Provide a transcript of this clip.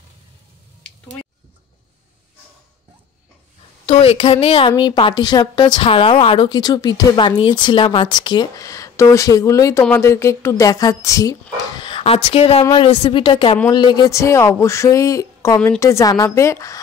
তো এখানে আমি পাটিসাপটা ছাড়াও আরও কিছু পিঠে বানিয়েছিলাম আজকে, তো সেগুলোই তোমাদেরকে একটু দেখাচ্ছি। আজকের আমার রেসিপিটা কেমন লেগেছে অবশ্যই কমেন্টে জানাবে।